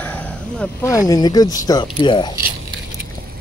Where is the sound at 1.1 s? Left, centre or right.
Centre.